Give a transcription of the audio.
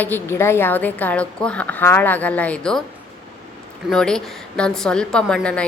ಗಿಡ ಯಾವುದೇ ಕಾರಣಕ್ಕೂ ಹಾಳಾಗಲ್ಲ ಇದು. ನೋಡಿ, ನಾನು ಸ್ವಲ್ಪ ಮಣ್ಣನ್ನು.